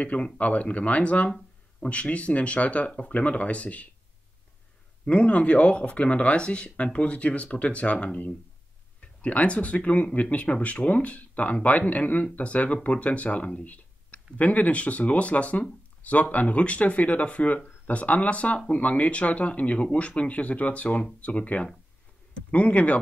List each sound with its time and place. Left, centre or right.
0.0 s speech: left
5.0 s speech: left